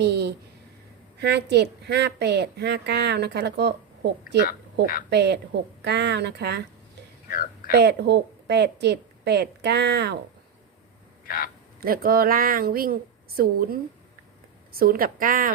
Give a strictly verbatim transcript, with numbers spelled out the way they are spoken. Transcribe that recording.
มี ห้าเจ็ดห้าแปดห้าเก้านะคะ แล้วก็หกเจ็ดหกแปดหกเก้านะคะ ครับ แปดหกแปดเจ็ดแปดเก้า ครับ แล้วก็ล่างวิ่งศูนย์ ศูนย์กับเก้า